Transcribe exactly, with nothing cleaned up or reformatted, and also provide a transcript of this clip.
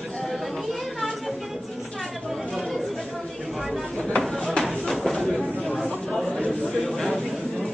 Niye daha çok genetik işlerde böyle biyoloji ve kanla ilgili?